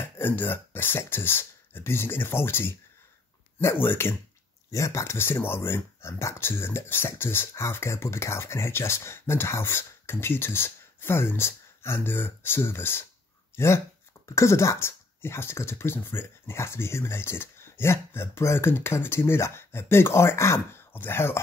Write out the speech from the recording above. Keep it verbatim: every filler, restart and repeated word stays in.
Under the sectors, abusing authority, networking, yeah, back to the cinema room and back to the sectors, healthcare, public health, N H S, mental health, computers, phones, and uh, servers. Yeah, because of that, he has to go to prison for it and he has to be humiliated. Yeah, the broken COVID team leader, the big I am of the